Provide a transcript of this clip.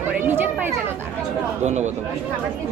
করে, নিজের পায়ে যেন দাঁড়ায়। ধন্যবাদ।